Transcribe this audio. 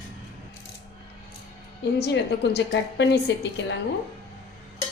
இஞ்சி வந்து கொஞ்சம் கட் பண்ணி சேர்த்திக்கலாங்க.